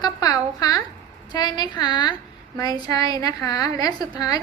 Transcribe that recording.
กระเป๋าคะใช่ไหมคะ ไม่ใช่นะคะ และสุดท้าย